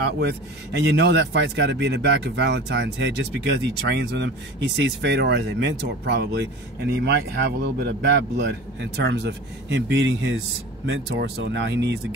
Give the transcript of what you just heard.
With, and you know that fight's got to be in the back of Valentin's head just because he trains with him. He sees Fedor as a mentor probably, and he might have a little bit of bad blood in terms of him beating his mentor, so now he needs to